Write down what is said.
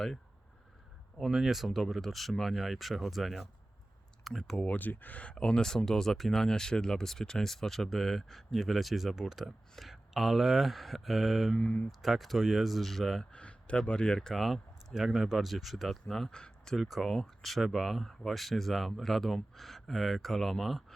One nie są dobre do trzymania i przechodzenia po łodzi. One są do zapinania się dla bezpieczeństwa, żeby nie wylecieć za burtę. Ale tak to jest, że ta barierka jak najbardziej przydatna, tylko trzeba właśnie za radą Calluma.